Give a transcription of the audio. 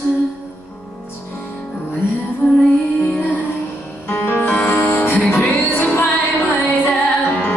Every night I crucify myself.